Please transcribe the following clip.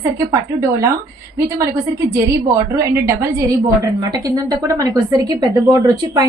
వచ్చేసరికి పట్టు డోలా విత్ మనకు వచ్చేసరికి zari border and double zari border అనమాట. కిందంతా కూడా మనకు వచ్చేసరికి పెద్ద బార్డర్ వచ్చి పైన.